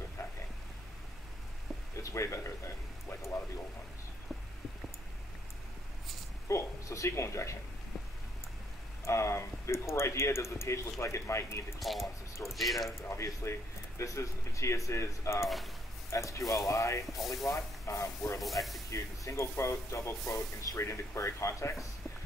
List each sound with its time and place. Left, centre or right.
0.2 s a sound: left
2.0 s a sound: left
6.4 s speech: left
9.0 s speech: left
12.5 s speech: centre
13.1 s speech: left
15.4 s speech: centre
16.1 s speech: left
17.0 s speech: centre
17.5 s speech: left
18.4 s speech: centre
18.9 s speech: left
20.8 s speech: left